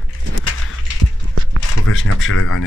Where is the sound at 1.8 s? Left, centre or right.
Left.